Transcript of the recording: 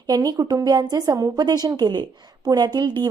यांनी कुटुंबियांचे समुपदेशन केले. पुण्यातील डी.